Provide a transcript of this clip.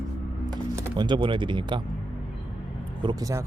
먼저 보내드리니까 그렇게 생각.